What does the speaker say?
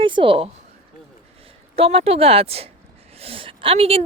Tomato গাছ। আমি কিন্তু।